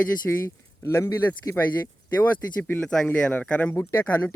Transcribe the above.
शेळी लंबी लचकी पाहिजे, तेव्हाच तिची पिल्लं चांगली येणार. कारण बुट्ट्या खानुट्या.